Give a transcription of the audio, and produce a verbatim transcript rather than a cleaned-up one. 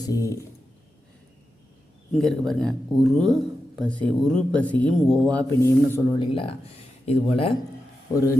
இங்கே இருக்கு பாருங்க, உரு பசி, உரு பசியும் ஓவா பிணியும்னு சொல்லுவோம் இல்லைங்களா? இது போல் ஒரு.